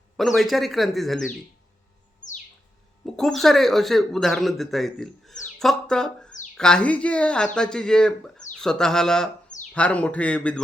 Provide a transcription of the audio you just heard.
पण वैचारिक क्रांती झालेली. खूप सारे असे उदाहरणं देता येतील. फक्त काही जे आताचे जे स्वतःला फार मोठे विद्वान.